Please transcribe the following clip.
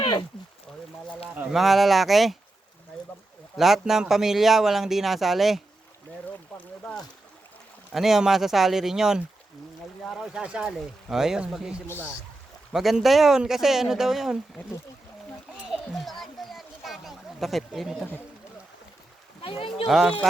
O, yung mga lalaki. Yung mga lalaki. Lahat ng pamilya, walang di nasali. Meron pang iba. Ano yun, masasali rin yun. Ngayong araw sasali. Ayun. Tapos magsisimula. Maganda yun kasi ano daw yun. Ito. Takip, eh, may takip. Ah,